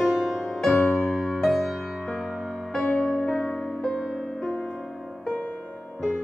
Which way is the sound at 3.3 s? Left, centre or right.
Centre.